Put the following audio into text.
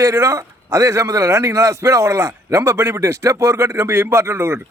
ஏறிடும். அதே சமயத்தில் ரன்னிங் நல்லா ஸ்பீடாக ஓடலாம். ரொம்ப benefit. Step work out ரொம்ப important work out.